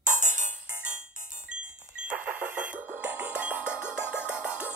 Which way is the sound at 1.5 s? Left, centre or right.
Centre.